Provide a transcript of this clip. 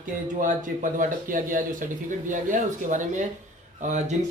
के जो आज पद वाटप किया गया, जो सर्टिफिकेट दिया गया, उसके बारे में जिन।